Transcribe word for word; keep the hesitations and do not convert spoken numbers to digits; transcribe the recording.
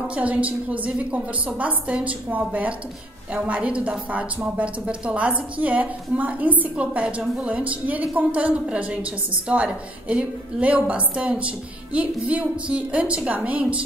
Que a gente inclusive conversou bastante com o Alberto, é o marido da Fátima, Alberto Bertolazzi, que é uma enciclopédia ambulante, e ele contando pra gente essa história, ele leu bastante e viu que antigamente